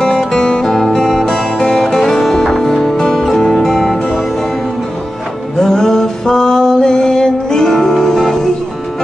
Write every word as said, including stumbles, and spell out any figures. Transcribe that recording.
The fallen leaves.